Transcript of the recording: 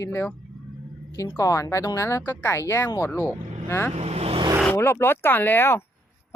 กินเร็ว กินก่อนไปตรงนั้นแล้วก็ไก่แย่งหมดลูกนะ โอ้หลบรถก่อนเร็ว